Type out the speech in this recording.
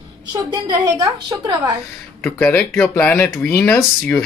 शुभ दिन रहेगा शुक्रवार। To correct your planet Venus, you